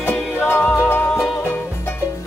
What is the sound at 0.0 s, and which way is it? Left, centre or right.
Music, left.